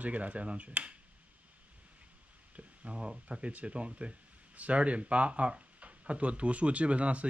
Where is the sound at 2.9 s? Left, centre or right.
Right.